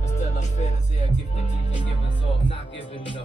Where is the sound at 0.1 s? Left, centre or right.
Left.